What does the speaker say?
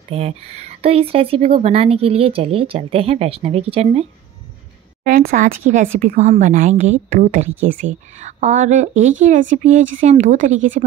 हैं। तो इस रेसिपी को बनाने के लिए चलिए चलते हैं वैष्णवी किचन में। फ्रेंड्स, आज की रेसिपी को हम बनाएंगे दो तरीके से और एक ही रेसिपी है जिसे हम दो तरीके से।